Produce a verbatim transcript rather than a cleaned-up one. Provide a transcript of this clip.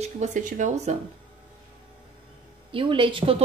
Que você estiver usando. E o leite que eu tô